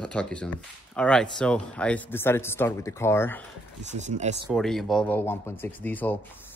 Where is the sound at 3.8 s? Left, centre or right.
Right.